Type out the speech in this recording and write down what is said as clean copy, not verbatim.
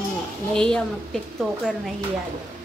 Nahiya mag-tiktoker, nahiya.